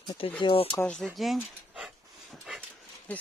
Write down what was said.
Это делал каждый день.